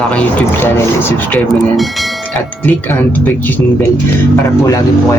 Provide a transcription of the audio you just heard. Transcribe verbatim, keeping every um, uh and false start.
Aking YouTube channel, subscribe mo na at click ang notification bell para po lagi po kayo.